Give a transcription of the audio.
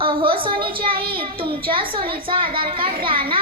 अहो सोनीची आई, तुमच्या सोनीचा आधार कार्ड द्या ना.